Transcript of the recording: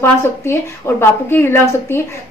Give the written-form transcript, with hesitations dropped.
सकती है और बापू की लीला हो सकती है।